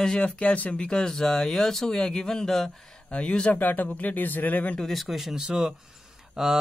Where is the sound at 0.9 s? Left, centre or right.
Centre.